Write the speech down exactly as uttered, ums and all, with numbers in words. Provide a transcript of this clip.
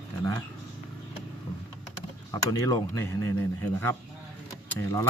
เดี๋ยวนะ เอาตัวนี้ลงนี่นี่นี่เห็นไหมครับ นี่เรา